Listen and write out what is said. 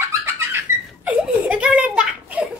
الكاميرا.